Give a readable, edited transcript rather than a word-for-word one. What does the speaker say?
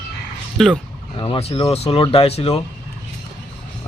আমার ছিল 16 ডাই ছিল।